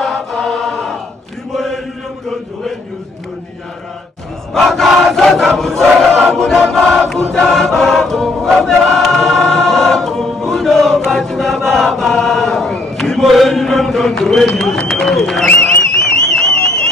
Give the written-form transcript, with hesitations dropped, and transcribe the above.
Nzvimbo yenyu nemudondo wenyu zvinondinyaradza. Makazodza musoro wangu namafuta Baba, mukombe wangu unopfachukira Baba. Nzvimbo yenyu nemudondo wenyu zvinondinyaradza.